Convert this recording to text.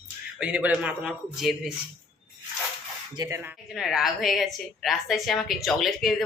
ওই জন্য বলে মা তোমার খুব জেদ হয়েছে, যেটা না একজনের রাগ হয়ে গেছে। রাস্তায় সে আমাকে চকলেট কিনে দিতে।